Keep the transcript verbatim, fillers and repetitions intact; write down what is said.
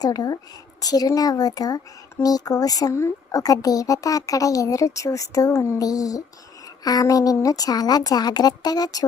చిరునవ్వుతో, "నీ కోసం ఒక దేవత అక్కడ ఎదురు చూస్తూ ఉంది. ఆమె నిన్ను చాలా జాగ్రత్తగా చూ.